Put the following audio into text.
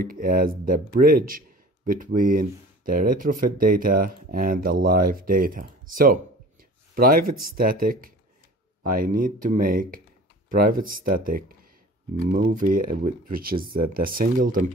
As the bridge between the Retrofit data and the live data. So private static, I need to make private static movie, which is the singleton.